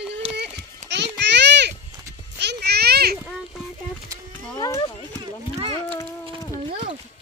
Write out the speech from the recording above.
Em à.